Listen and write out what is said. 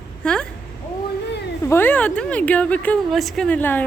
Ha? Bayağı değil mi? Gel bakalım başka neler.